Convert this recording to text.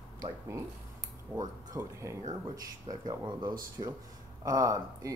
like me, or coat hanger, which I've got one of those too.